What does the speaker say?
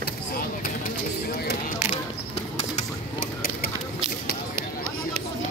Você só encontra aqui.